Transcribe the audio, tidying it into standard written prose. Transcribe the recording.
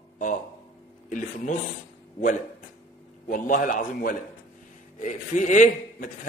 اللي في النص ولد، والله العظيم ولد. في إيه ما تفهم.